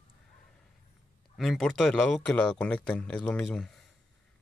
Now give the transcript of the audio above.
No importa del lado que la conecten, es lo mismo.